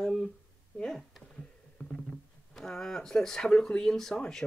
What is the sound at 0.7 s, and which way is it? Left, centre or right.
Speech, left.